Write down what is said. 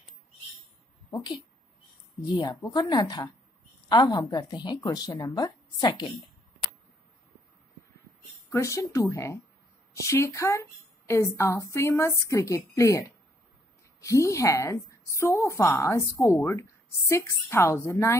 Okay, ये आपको करना था। अब हम करते हैं question number second. Question 2 है, Shekhar is a famous cricket player. He has so far scored 6,900।